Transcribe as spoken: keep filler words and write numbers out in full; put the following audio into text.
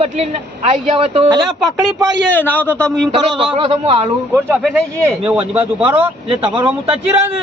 બદલીને આવી ગયા હોય તો. અલ્યા પકડી પાડીએ ના હોય તો તમે એમ કરો છો. તમે પકડો છો, હું હાલું. ગોળ ચોફેર થઈ જઈએ. તમે ઓની બાજુ ઉભા રહો એટલે તમારું આમ તચી રહે ને.